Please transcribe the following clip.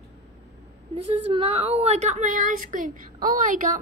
This is my, oh, I got my ice cream. Oh, I got